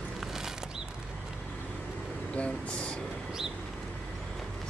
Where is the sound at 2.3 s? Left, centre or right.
Left.